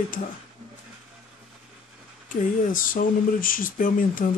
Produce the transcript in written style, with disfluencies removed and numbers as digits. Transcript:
Que aí é só o número de XP aumentando.